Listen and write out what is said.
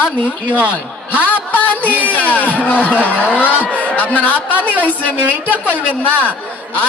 কি হয়? হাঁপানি। আপনার হাঁপানি হয়েছে মেয়ে, এইটা কইবেন না।